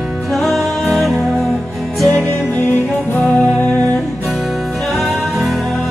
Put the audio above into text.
Nana, taking me apart. Nana.